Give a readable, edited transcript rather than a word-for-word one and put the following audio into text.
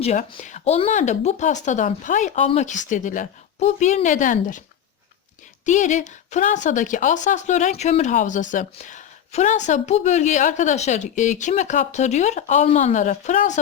Onlar da bu pastadan pay almak istediler. Bu bir nedendir. Diğeri Fransa'daki Alsace-Lorraine kömür havzası. Fransa bu bölgeyi arkadaşlar kime kaptırıyor? Almanlara. Fransa.